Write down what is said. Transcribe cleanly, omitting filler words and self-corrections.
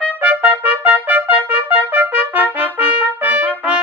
(no speech)